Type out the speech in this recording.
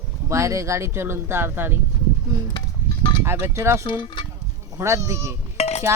বাইরে গাড়ি চলুন তাড়াতাড়ি। এবার চলে আসুন ঘোড়ার দিকে।